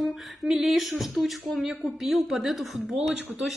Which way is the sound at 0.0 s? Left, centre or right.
Centre.